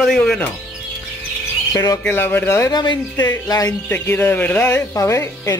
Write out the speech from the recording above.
No digo que no. Pero que verdaderamente la gente quiere de verdad es saber el